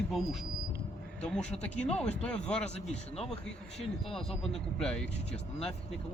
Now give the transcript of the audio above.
Баушний. Тому що такий новий стоїть в два рази більше. Нових їх взагалі ніхто особо не купляє, якщо чесно. Нафіг нікому.